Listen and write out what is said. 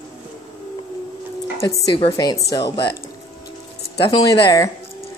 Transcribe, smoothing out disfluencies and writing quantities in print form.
It's super faint still, but it's definitely there.